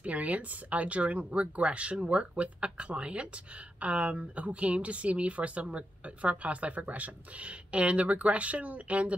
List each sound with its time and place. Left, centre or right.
0.0 s speech: right